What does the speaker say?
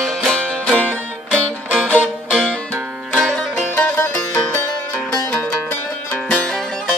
(no speech)